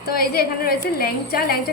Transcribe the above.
তো এই যে এখানে রয়েছে ল্যাংচা। ল্যাংচা।